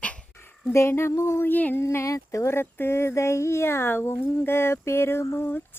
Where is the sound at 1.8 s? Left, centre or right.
Left.